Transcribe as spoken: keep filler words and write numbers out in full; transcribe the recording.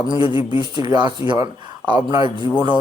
আপনি যদি বৃশ্চিক রাশি হন, আপনার জীবনও।